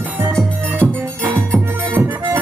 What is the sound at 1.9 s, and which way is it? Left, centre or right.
Music, right.